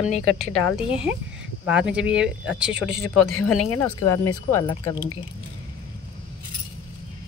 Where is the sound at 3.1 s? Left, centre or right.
Left.